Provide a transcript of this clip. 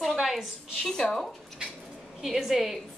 Little guy is Chico. He is a